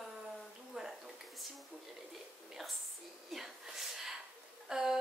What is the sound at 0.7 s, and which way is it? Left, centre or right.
Speech, centre.